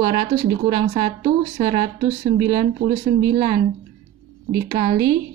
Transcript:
200 dikurang 1, 199 dikali.